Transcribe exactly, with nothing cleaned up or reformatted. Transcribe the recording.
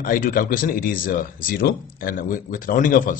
I do calculation, it is, uh, zero, and with rounding off also.